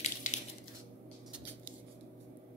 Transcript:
(no speech)